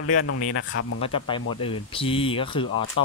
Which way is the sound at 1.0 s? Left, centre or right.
Centre.